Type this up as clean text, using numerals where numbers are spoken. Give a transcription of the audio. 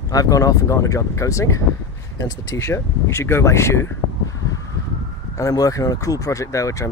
I've gone off and gotten a job at Coatsink, hence the t-shirt. You should go by shoe. And I'm working on a cool project there, which I'm